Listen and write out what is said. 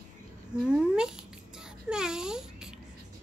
Make the make.